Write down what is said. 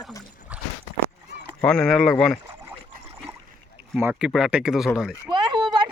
పోనీ నీళ్ళలోకి పోనీ. మా అక్క ఇప్పుడు అట్ట ఎక్కితో చూడాలి.